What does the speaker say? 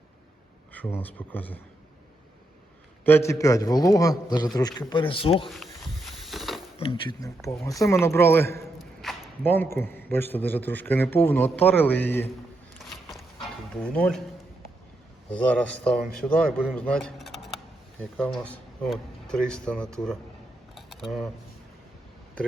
Що у нас показує? 5,5 волога, навіть трошки пересох. Чуть не впав. Оце ми набрали банку, бачите, навіть трошки не повну, оттарили її. Тут був 0. Зараз ставимо сюди і будемо знати, яка у нас, о, 300 натура. А,